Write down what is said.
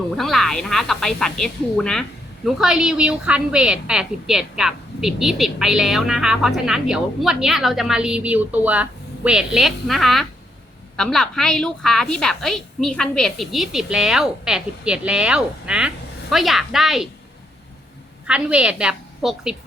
หนูทั้งหลายนะคะ กับไปสัน S2 นะ หนูเคยรีวิวคัน weight 87 กับ 10 20 ไปแล้วนะคะ เพราะฉะนั้นเดี๋ยวงวดนี้เราจะมารีวิวตัว weight เล็กนะคะ สำหรับให้ลูกค้าที่แบบ เอ้ย มีคัน weight 10 20 แล้ว 87 แล้วนะ ก็อยากได้ คัน weight แบบ